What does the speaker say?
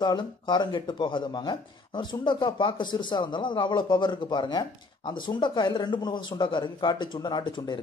காரம் கெட்டு போகாதுமாங்க. அந்த சுண்டக்காய் பார்க்க சிறுசாக இருந்தாலும் அதில் அவ்வளோ பவர் இருக்குது பாருங்கள். அந்த சுண்டைக்காயில் 2-3 வகை சுண்டைக்காய் இருக்குது. காட்டு சுண்டை, நாட்டு சுண்டை இருக்குது.